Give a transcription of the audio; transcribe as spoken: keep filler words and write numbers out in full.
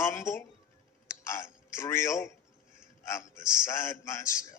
Humble, I'm thrilled, I'm beside myself.